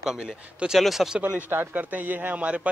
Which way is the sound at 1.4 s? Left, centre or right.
Right.